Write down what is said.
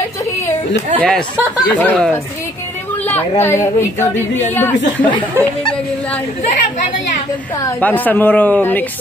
To here. Yes. Sige, Ikaw di biya. Ano niya? Bangsamoro Mix.